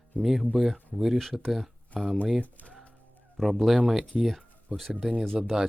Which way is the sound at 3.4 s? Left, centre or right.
Centre.